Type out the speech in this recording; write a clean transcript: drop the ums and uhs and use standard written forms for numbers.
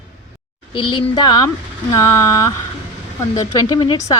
ಇಲ್ಲಿಂದ ಒಂದು 20 ಮಿನಿಟ್ಸ್.